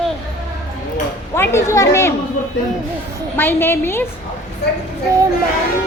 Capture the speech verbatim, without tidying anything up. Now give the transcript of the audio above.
What is your name? My name is.